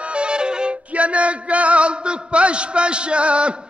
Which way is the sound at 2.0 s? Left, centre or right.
Right.